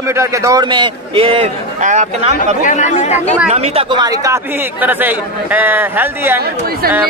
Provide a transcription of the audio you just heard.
Metre के दौड़ में ये आपका नाम बाबू? नमिता कुमारी, काफी एक तरह से हेल्दी एंड।